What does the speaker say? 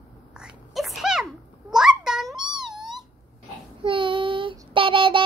It's him. What on me?